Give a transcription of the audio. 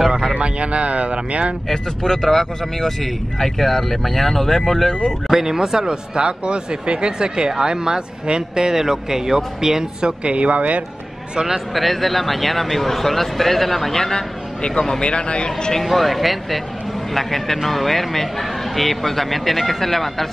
Trabajar mañana, Damián. Esto es puro trabajo, amigos, y hay que darle. Mañana nos vemos luego. Venimos a los tacos y fíjense que hay más gente de lo que yo pienso que iba a haber. Son las 3 de la mañana, amigos. Son las 3 de la mañana y como miran hay un chingo de gente. La gente no duerme y pues también tiene que levantarse.